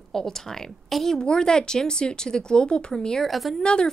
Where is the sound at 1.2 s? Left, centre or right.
Left.